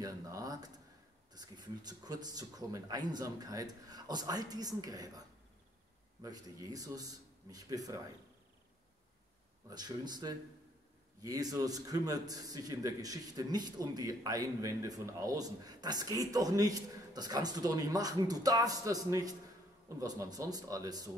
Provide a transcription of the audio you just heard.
Nagt, das Gefühl, zu kurz zu kommen, Einsamkeit, aus all diesen Gräbern möchte Jesus mich befreien. Und das Schönste, Jesus kümmert sich in der Geschichte nicht um die Einwände von außen. Das geht doch nicht, das kannst du doch nicht machen, du darfst das nicht. Und was man sonst alles so